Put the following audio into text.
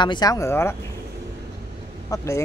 36 ngựa đó. Mất điện.